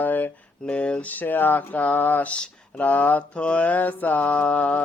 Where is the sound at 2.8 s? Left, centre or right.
Left.